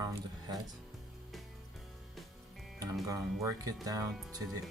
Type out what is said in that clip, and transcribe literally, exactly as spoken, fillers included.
Around the head, and I'm gonna work it down to the